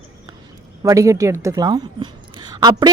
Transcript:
வடிகட்டி எடுத்துக்கலாம். அப்படியே.